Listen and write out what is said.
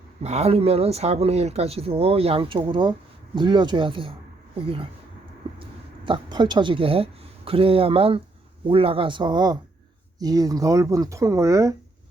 많으면은 4분의 1까지도 양쪽으로 늘려줘야 돼요. 여기를 딱 펼쳐지게. 그래야만 올라가서 이 넓은 통을.